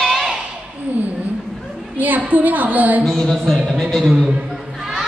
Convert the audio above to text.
เงียบพูดไม่ออกเลย มีคอนเสิร์ตแต่ไม่ไปดู